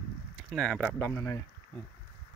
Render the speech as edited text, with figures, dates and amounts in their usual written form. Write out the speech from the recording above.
ណាប្រាប់ដំណាស់។